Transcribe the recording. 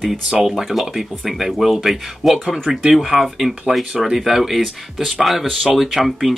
Indeed sold like a lot of people think they will be. What Coventry do have in place already though is the span of a solid championship.